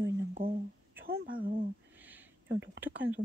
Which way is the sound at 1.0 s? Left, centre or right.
Right.